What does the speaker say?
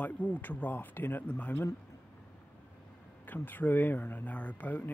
Like water rafting at the moment. Come through here in a narrowboat and